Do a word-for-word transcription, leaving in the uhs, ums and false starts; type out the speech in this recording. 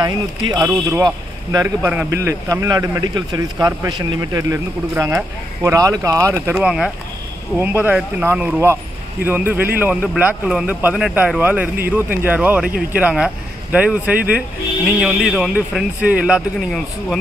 ஐநூற்றி அறுபது ரூபா. இந்த இருக்குது பாருங்கள் bill. Tamil Nadu medical service corporation லிமிடெட்லேருந்து கொடுக்குறாங்க. ஒரு ஆளுக்கு ஆறு தருவாங்க. ஒம்பதாயிரத்தி நானூறுரூவா. இது வந்து வெளியில் வந்து பிளாக்கில் வந்து பதினெட்டாயிரம் ரூபாயிலிருந்து இருபத்தஞ்சாயிரம் ரூபா வரைக்கும் விற்கிறாங்க. தயவு செய்து நீங்கள் வந்து இதை வந்து ஃப்ரெண்ட்ஸு எல்லாத்துக்கும் நீங்கள் வந்து.